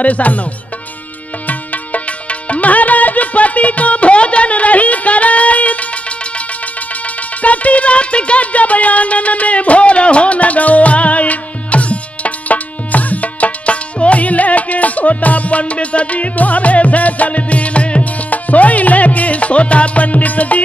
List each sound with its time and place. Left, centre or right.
0.0 s music: left
1.5 s music: left
7.4 s music: left